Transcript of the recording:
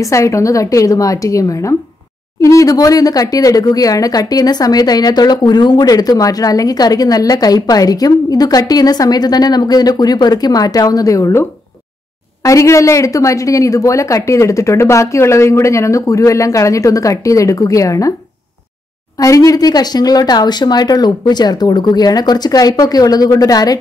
നൈസായിട്ടൊന്ന് cut ചെയ്ത് മാറ്റുകയും വേണം. ഇനി ഇതുപോലെ ഒന്ന് കട്ട് ചെയ്തെടുക്കുകയാണ്. കട്ട് ചെയ്യുന്ന സമയത്ത് അതിനകത്തുള്ള കുരുവും കൂടെ എടുത്ത് മാറ്റണം, അല്ലെങ്കിൽ കറിക്ക് നല്ല കയ്പായിരിക്കും. ഇത് കട്ട് ചെയ്യുന്ന സമയത്ത് തന്നെ നമുക്ക് ഇതിന്റെ കുരു പെറുക്കി മാറ്റാവുന്നതേ ഉള്ളൂ. അരികളെല്ലാം എടുത്തു മാറ്റിയിട്ട് ഞാൻ ഇതുപോലെ കട്ട് ചെയ്തെടുത്തിട്ടുണ്ട്. ബാക്കിയുള്ളവയും കൂടെ ഞാനൊന്ന് കുരുവെല്ലാം കളഞ്ഞിട്ടൊന്ന് കട്ട് ചെയ്തെടുക്കുകയാണ്. അരിഞ്ഞെടുത്ത ഈ കഷ്ണങ്ങളിലോട്ട് ആവശ്യമായിട്ടുള്ള ഉപ്പ് ചേർത്ത് കൊടുക്കുകയാണ്. കുറച്ച് കയ്പൊക്കെ ഉള്ളത് കൊണ്ട് ഒരു അര